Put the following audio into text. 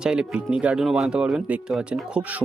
চাইলে পিকনিক গার্ডেনও বানাতে পারবেন। দেখতে পাচ্ছেন খুব।